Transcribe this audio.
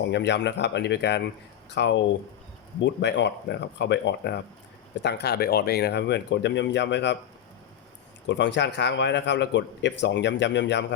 ย้ำๆนะครับ อันนี้เป็นการเข้า boot BIOS นะครับ เข้า BIOS นะครับ ไปตั้งค่า BIOS เองนะครับเพื่อนกดย้ำๆๆไว้ครับ กดฟังก์ชันค้างไว้นะครับ แล้วกด F2 ย้ำๆย้ำๆครับ